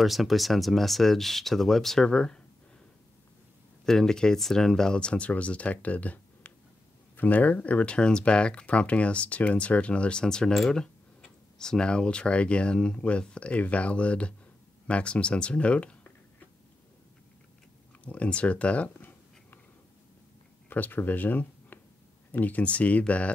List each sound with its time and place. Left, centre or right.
0.0 s speech: centre
3.8 s speech: centre; by 16.4 s left
18.0 s speech: left
18.9 s writing: left
20.7 s speech: left